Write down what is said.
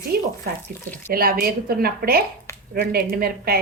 ఒకసారి తిప్పుదాం. ఇలా వేగుతున్నప్పుడే 2 ఎండుమిరపకాయలు.